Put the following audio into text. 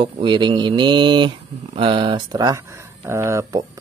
Wiring ini setelah.